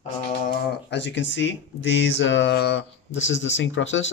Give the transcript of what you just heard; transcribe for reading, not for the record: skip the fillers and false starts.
As you can see, this is the sync process.